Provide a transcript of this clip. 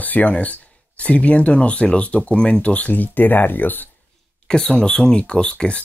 Sirviéndonos de los documentos literarios, que son los únicos que